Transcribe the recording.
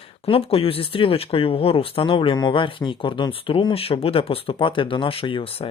Кнопкою зі стрілочкою вгору встановлюємо верхній кордон струму, що буде поступати до нашої оселі.